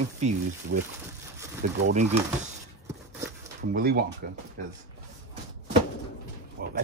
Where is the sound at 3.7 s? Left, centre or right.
Right.